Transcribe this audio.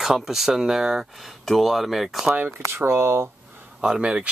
compass in there, dual automatic climate control, automatic